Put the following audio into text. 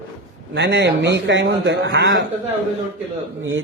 नाही नाही, मी काय म्हणतोय, हा त्याचं ॲव्हरेज आउट केलं जातं. मी.